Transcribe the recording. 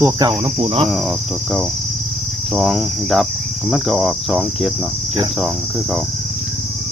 ตัวเก่าเนาะปู่เนาะ เออออกตัวเก่า สองดับ มันก็ออก27เนาะ72คือเก่า